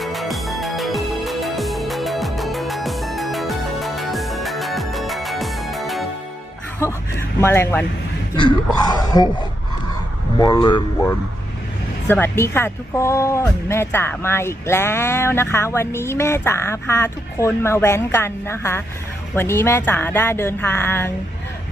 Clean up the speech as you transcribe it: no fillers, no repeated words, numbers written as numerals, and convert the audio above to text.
แมลงวัน แมลงวัน สวัสดีค่ะทุกคนแม่จ๋ามาอีกแล้วนะคะ วันนี้แม่จ๋าพาทุกคนมาแว้นกันนะคะ วันนี้แม่จ๋าได้เดินทาง